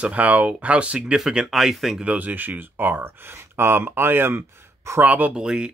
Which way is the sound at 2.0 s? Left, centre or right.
Right.